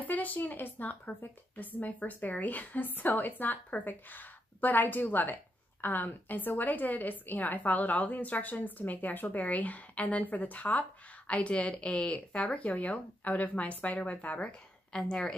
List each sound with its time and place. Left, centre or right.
0.0 s speech: left
14.9 s a woman's voice: centre